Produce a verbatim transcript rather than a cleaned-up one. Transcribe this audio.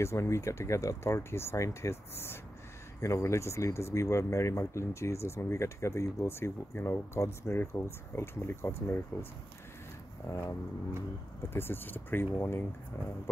Is when we get together, authorities, scientists, you know, religious leaders, we were Mary Magdalene, Jesus. When we get together, you will see, you know, God's miracles, ultimately God's miracles. Um, but this is just a pre-warning. Uh, but